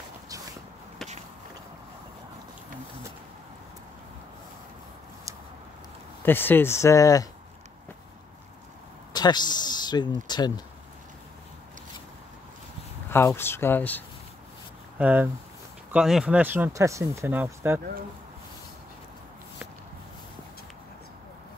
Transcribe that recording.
This is Tessington House, guys. Got any information on Tessington House, Dad? No.